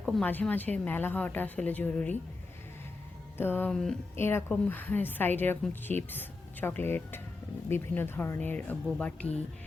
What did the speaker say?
মাঝে মাঝে মেলা হওয়াটা আসলে জরুরি। তো এরকম সাইড এরকম চিপস, চকলেট, বিভিন্ন ধরনের বোবা টি,